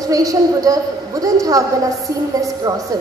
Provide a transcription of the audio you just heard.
Registration wouldn't have been a seamless process.